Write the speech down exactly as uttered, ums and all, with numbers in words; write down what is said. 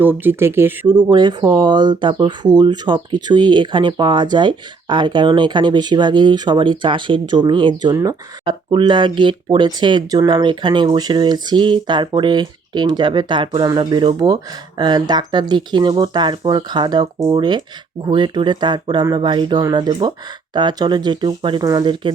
সবজি থেকে শুরু করে ফল, তারপর ফুল সব কিছুই এখানে পাওয়া যায়। আর কেননা এখানে বেশিরভাগই সবারই চাষের জমি, এর জন্য। বাদকুল্লা গেট পড়েছে, এর জন্য আমরা এখানে বসে রয়েছি। তারপরে ট্রেন যাবে, তারপর আমরা বেরোবো, ডাক্তার দেখিয়ে নেবো, তারপর খাওয়া দাওয়া করে ঘুরে টুরে তারপর আমরা বাড়ি রওনা দেবো। তা চলো যেটুকু পারি তোমাদেরকে।